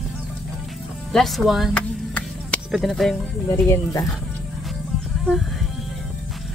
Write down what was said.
Last one. Tapos pwede na tayong merienda. Ay.